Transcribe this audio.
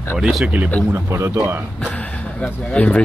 Por eso es que le pongo unos porotos a... Gracias.